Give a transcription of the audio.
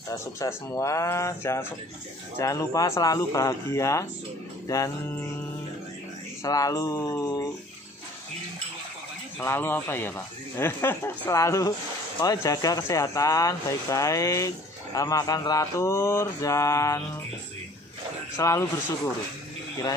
Sukses semua, jangan lupa selalu bahagia dan selalu apa ya Pak? Selalu jaga kesehatan baik-baik, makan teratur dan selalu bersyukur. Kiranya.